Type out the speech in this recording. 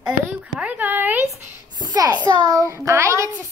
Okay, guys. So I get to